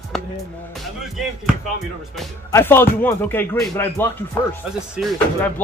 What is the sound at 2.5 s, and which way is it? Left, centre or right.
Speech, centre.